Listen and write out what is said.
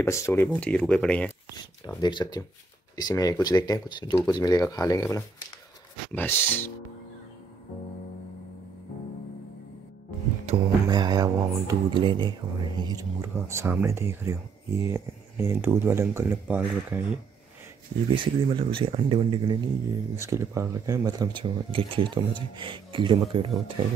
बस थोड़े बहुत ही रुपए पड़े हैं, आप देख सकते हो। इसी में कुछ देखते हैं, कुछ जो कुछ मिलेगा खा लेंगे अपना बस। तो मैं आया हुआ हूँ दूध लेने, और ये जो मुर्गा सामने देख रहे हो ये दूध वाले अंकल ने पाल रखा है। ये बेसिकली मतलब उसे अंडे वंडे के लिए नहीं, ये उसके लिए पाल रखा है, मतलब जो उनके खेतों में से कीड़े मकोड़े होते हैं।